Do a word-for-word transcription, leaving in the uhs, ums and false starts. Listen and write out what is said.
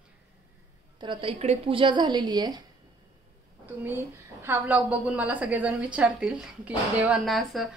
तर आता इकडे पूजा झालेली आहे. तुम्ही हा व्लॉग बघून मला सगळेजण विचारतील की देवांना असं.